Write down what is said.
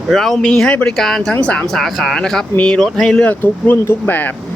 เรามีให้บริการทั้ง 3 สาขานะครับ มีรถให้เลือกทุกรุ่นทุกแบบ